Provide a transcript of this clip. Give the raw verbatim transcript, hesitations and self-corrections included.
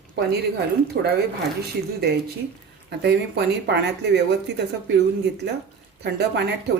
पनीर घालून थोडा वेळ भाजी शिजू द्यायची. आता हे मी पनीर पाण्यातले व्यवस्थित असं पिळून घेतलं. थंड पाण्यात ठेवलं.